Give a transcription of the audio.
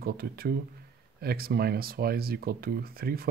Equal to 2 x minus y is equal to 3.